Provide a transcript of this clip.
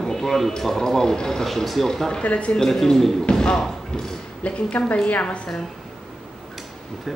موضوع الكهرباء والطاقة الشمسية وبتاع 30 30 مليون. آه، لكن كم بياع مثلا؟